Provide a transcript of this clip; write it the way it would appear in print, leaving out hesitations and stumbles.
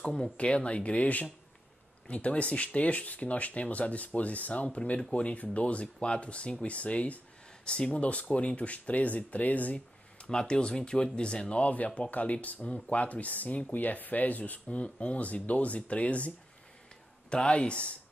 Como quer na igreja. Então esses textos que nós temos à disposição, 1 Coríntios 12, 4, 5 e 6, 2 aos Coríntios 13, 13, Mateus 28, 19, Apocalipse 1, 4 e 5 e Efésios 1, 11, 12 e 13, traz